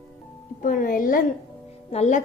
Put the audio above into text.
இப்போ எல்லாம் நல்லா.